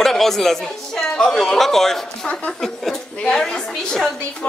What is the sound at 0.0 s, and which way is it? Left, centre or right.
Speech, centre.